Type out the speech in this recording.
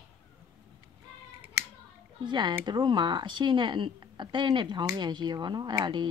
ပြီးကြရင်သူတို့မှာအရှိနဲ့အသေးနဲ့ပြောင်းပြန်ရှိရပေါ့နော်။အဲ့ဒါလေး။